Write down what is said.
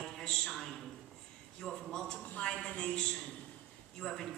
Has shined. You have multiplied the nation. You have